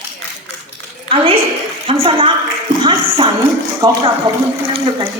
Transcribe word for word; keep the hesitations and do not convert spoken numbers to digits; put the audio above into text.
อลิสฮังสลักษ์ฮัสสันขอกราบขอบคุณท่านในโอกาส